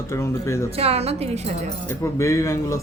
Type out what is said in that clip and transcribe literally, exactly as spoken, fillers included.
টাকার মধ্যে পেয়ে যাচ্ছে। চার আনা তিরিশ হাজার। এরপর বেবি ব্যাঙ্গুল।